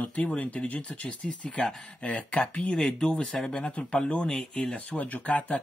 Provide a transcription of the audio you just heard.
Notevole intelligenza cestistica capire dove sarebbe andato il pallone e la sua giocata.